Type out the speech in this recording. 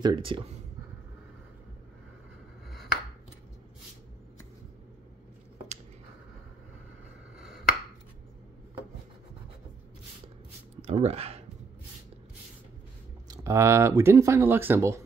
32. All right. We didn't find the luck symbol.